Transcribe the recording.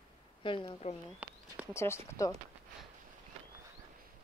Реально огромная. Интересно, кто?